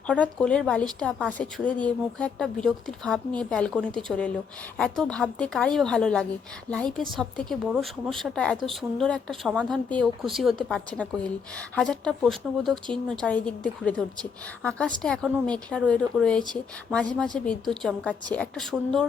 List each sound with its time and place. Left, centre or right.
0.1 s a woman's voice: centre